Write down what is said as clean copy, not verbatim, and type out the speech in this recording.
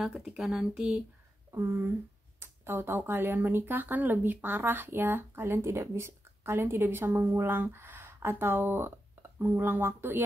Ketika nanti tahu-tahu kalian menikah kan lebih parah ya, kalian tidak bisa mengulang atau mengulang waktu ya.